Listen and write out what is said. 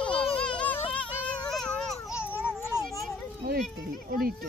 ओड़ी।